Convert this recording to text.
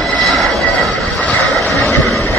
(no speech)